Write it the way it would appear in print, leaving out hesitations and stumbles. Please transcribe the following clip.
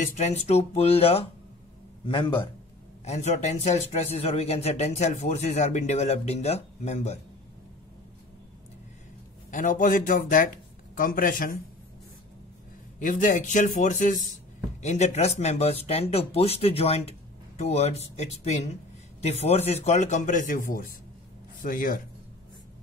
This tends to pull the member, and so tensile stresses, or we can say tensile forces, are being developed in the member. And opposite of that, compression. If the axial forces in the truss members tend to push the joint towards its pin, the force is called compressive force. So here.